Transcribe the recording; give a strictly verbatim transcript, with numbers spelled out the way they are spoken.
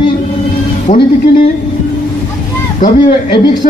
Politically कभी eviction.